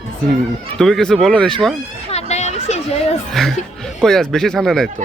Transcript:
তুমি কিছু বলো রেশমা। ঠান্ডায় আমি শেষ হয়ে যাচ্ছি। কই আজ বেশি ঠান্ডা নাই তো।